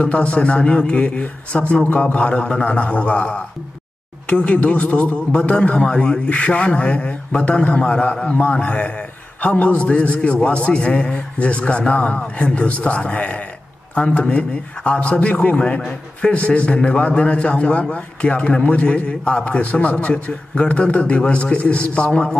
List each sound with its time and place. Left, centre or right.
0.0 s a man's voice: left
5.3 s a man's voice: centre